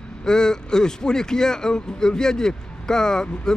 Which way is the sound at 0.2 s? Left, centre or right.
Centre.